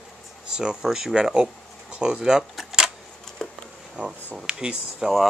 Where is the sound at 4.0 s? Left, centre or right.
Right.